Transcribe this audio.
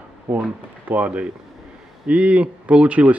Он падает. И получилось.